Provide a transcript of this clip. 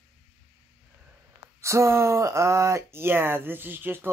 So, yeah, this is just a